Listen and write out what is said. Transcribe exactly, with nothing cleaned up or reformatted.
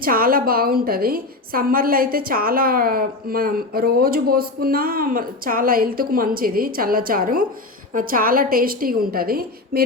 చాలా బాగుంటుంది. సమ్మర్లో అయితే చాలా రోజు పోసుకున్నా చాలా హెల్త్కు మంచిది చల్లచారు, చాలా టేస్టీగా ఉంటుంది. మీరు.